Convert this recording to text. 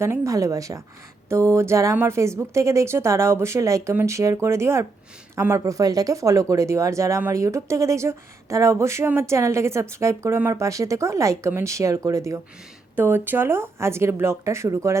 অনেক ভালোবাসা। তো যারা আমার ফেসবুক থেকে দেখছো তারা অবশ্যই like comment share করে দিও আর আমার প্রোফাইলটাকে ফলো করে দিও। আর যারা আমার ইউটিউব থেকে দেখছো তারা অবশ্যই আমার চ্যানেলটাকে সাবস্ক্রাইব করে আমার পাশে থেকো, like comment share করে দিও। তো চলো আজকের ব্লগটা শুরু করা।